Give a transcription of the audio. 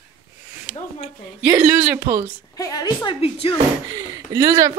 That was my post. Your loser post. Hey, at least I beat you. Loser.